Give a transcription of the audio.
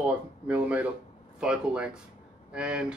5mm focal length, and